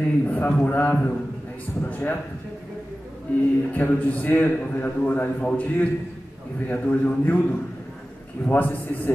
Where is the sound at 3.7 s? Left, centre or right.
Left.